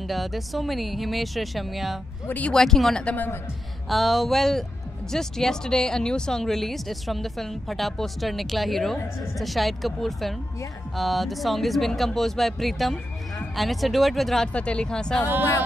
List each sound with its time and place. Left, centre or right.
0.1 s speech: centre
2.2 s speech: left
2.5 s speech: centre
14.5 s speech: centre